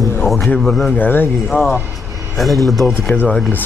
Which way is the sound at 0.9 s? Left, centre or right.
Left.